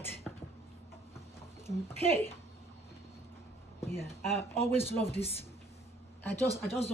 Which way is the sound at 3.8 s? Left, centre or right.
Centre.